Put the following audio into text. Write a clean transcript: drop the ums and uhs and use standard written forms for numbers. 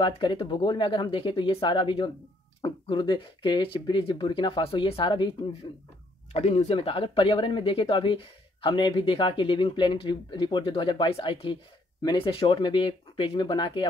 बात करें तो भूगोल में अगर हम देखें तो ये सारा भी जो कुर्द, केच ब्रिज, बुर्किना फासो, ये सारा भी अभी न्यूज़ में था। अगर पर्यावरण में देखें तो अभी हमने भी देखा कि living planet report जो 2022 आई थी, मैंने इसे शॉर्ट में भी एक पेज में बना के।